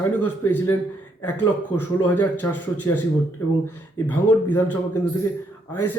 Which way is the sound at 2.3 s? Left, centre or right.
Left.